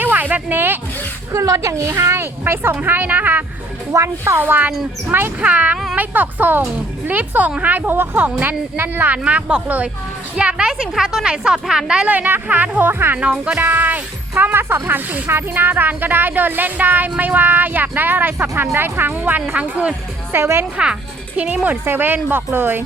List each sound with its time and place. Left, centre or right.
0.0 s a sound: right
1.3 s a woman's voice: right
3.9 s a woman's voice: right; by 12.1 s centre
12.1 s speech: right
12.9 s a woman's voice: right
20.3 s a woman's voice: right
20.7 s a woman's voice: centre; by 22.8 s right